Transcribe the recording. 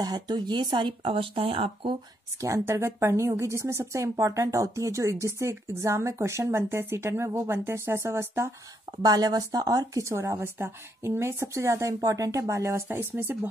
है। तो ये सारी अवस्थाएं आपको इसके अंतर्गत पढ़नी होगी, जिसमें सबसे इंपॉर्टेंट होती है जो जिससे एग्जाम में क्वेश्चन बनते हैं सीटेट में, वो बनते हैं शैशवावस्था, बाल्यावस्था और किशोरावस्था। इनमें सबसे ज्यादा इंपॉर्टेंट है बाल्यावस्था। इसमें से।